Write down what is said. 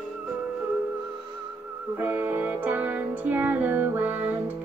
Red and yellow and